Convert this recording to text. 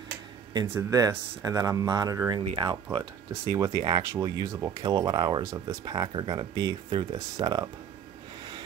Into this, and then I'm monitoring the output to see what the actual usable kilowatt hours of this pack are going to be through this setup.